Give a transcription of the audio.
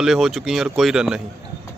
हो चुकी हैं और कोई रन नहीं।